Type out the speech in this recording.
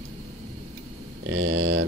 And